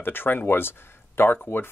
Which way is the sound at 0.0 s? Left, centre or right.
Left.